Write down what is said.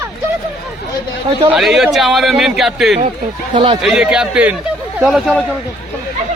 আর এই হচ্ছে আমাদের মেন ক্যাপ্টেন, এই যে ক্যাপ্টেন। চলো চলো চলো চলো।